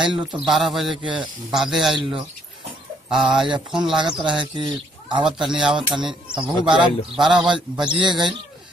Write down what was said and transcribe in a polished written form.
आइल लो तो 12 बजे के बादे आइल लो। आ या फोन लागत रहे कि आवत तनी आवत तनी, तब 12 बजिए गई।